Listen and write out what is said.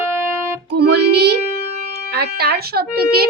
কোমল নি আর তার সপ্তকের।